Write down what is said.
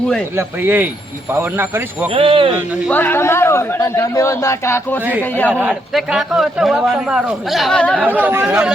એટલે ભાઈ, એ ઈ પાવર ના કરીશ, વોક નહીં. વાંક તમારો હોય, પણ ગમે એવો મારા કાકો છે કઈ રહ્યા હોય. તે કાકો હતો, વાંક તમારો હોય.